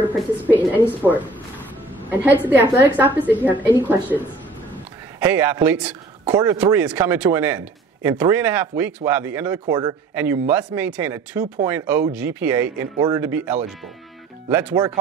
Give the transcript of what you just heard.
To participate in any sport. And head to the athletics office if you have any questions. Hey athletes, quarter three is coming to an end. In 3.5 weeks, we'll have the end of the quarter, and you must maintain a 2.0 GPA in order to be eligible. Let's work hard.